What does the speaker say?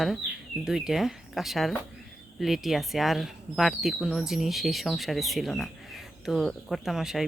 দুইটা কাঁসার প্লেটই আছে, আর বাড়তি কোনো জিনিস এই সংসারে ছিল না। তো কর্তামশাই।